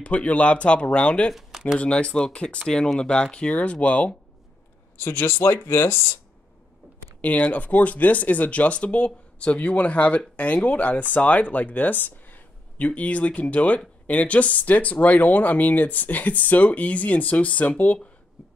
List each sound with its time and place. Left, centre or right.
0.0 s speech: left
1.3 s speech: centre
1.8 s speech: left
4.9 s speech: left
5.2 s speech: left
7.2 s speech: left